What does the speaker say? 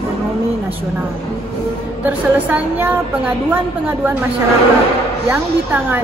Ekonomi nasional. Terselesainya pengaduan-pengaduan masyarakat yang ditangani.